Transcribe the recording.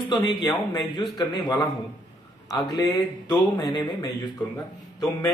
तो नहीं किया हूँ, मैं यूज करने वाला हूँ, अगले 2 महीने में मैं यूज करूंगा। तो मैं।